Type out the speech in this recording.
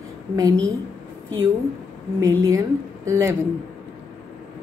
Many, few, million, 11.